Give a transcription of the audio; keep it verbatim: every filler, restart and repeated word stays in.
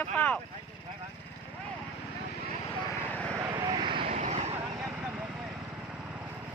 เฝ้า